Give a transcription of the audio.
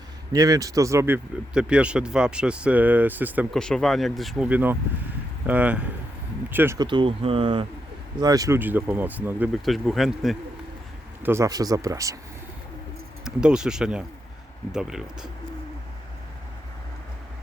Nie wiem, czy to zrobię te pierwsze dwa przez system koszowania, gdyż mówię, no ciężko tu znaleźć ludzi do pomocy. No, gdyby ktoś był chętny, to zawsze zapraszam. Do usłyszenia. Dobry lot.